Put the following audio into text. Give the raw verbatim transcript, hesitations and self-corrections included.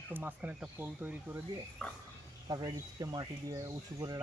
একটু মাঝখানে একটা পোল তৈরি করে দিয়ে তারপরে এদিক থেকে মাটি দিয়ে উঁচু করে।